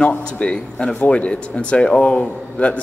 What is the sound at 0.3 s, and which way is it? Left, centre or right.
Speech, left.